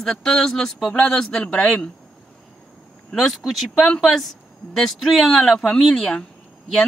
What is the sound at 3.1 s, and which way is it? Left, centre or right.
Speech, centre.